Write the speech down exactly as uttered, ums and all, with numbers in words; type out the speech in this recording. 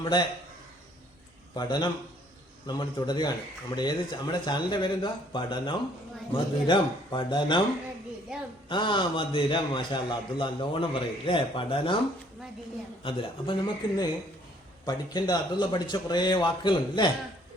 നമ്മുടെ പഠനം നമ്മൾ തുടരുകയാണ്. നമ്മുടെ ഏത് ച- നമ്മുടെ ചാനലിന്റെ പേരെന്തുവാ? പഠനം മധുരം. പഠനം ആ മധുരം. മാഷാ അല്ലാ, അബ്ദുള്ള നല്ലോണം പറയും അല്ലേ? പഠനം മധുരം. അപ്പൊ നമുക്കിന്ന് പഠിക്കേണ്ട, അബ്ദുള്ള പഠിച്ച കുറേ വാക്കുകളുണ്ട് അല്ലേ?